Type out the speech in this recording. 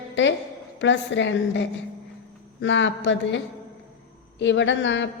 8 + 2 40. ഇവിടെ.